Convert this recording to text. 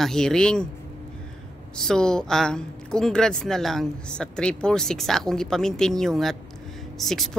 Hearing. So, congrats na lang sa 346 sa akong gipamintinyo nga 6.